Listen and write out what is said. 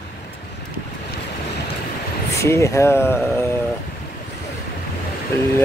فيه.